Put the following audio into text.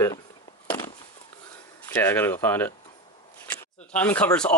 Okay, I gotta go find it. So the timing cover's